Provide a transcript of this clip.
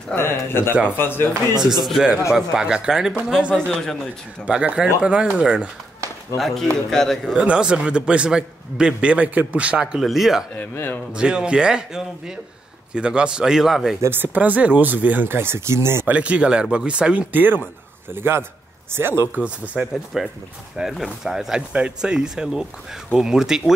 É, já dá pra fazer o vídeo. Paga a carne pra nós. Vamos fazer hoje à noite, então. Paga a carne pra nós, Eduardo. Aqui, o cara... Eu não, depois você vai beber, vai querer puxar aquilo ali, ó. É mesmo. Do jeito que é. Eu não bebo. Que negócio aí lá, velho. Deve ser prazeroso ver arrancar isso aqui, né? Olha aqui, galera, o bagulho saiu inteiro, mano. Tá ligado? Você é louco, eu vou sair até de perto, mano. Sério mesmo, sai de perto disso aí, você é louco. O muro tem